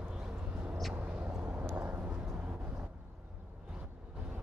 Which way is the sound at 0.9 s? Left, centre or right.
Centre.